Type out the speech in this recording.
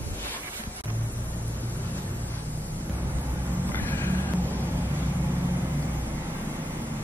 (no speech)